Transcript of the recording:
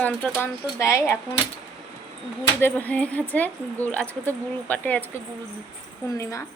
মন্ত্রতন্ত্র দেয়। এখন গুরুদেব হয়ে গেছে। আজকে তো গুরু পাঠে, আজকে গুরু পূর্ণিমা।